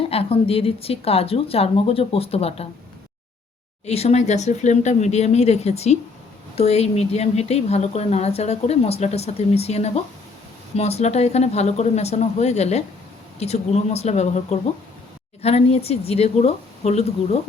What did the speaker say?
এখন দিয়ে দিচ্ছি কাজু, চারমগজ ও পোস্ত বাটা। এই সময় গ্যাসের ফ্লেমটা মিডিয়ামেই রেখেছি। তো এই মিডিয়াম হিটেই ভালো করে নাড়াচাড়া করে মশলাটার সাথে মিশিয়ে নেব। মশলাটা এখানে ভালো করে মেশানো হয়ে গেলে কিছু গুঁড়ো মশলা ব্যবহার করব। এখানে নিয়েছি জিরে গুঁড়ো, হলুদ গুঁড়ো।